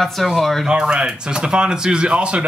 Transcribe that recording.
So hard. All right, so Stefan and Susie also